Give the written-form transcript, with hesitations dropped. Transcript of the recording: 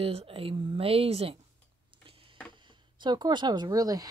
Is amazing. So, of course, I was really